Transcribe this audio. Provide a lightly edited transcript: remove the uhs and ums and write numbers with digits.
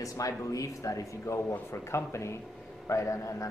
It's my belief that if you go work for a company, right, and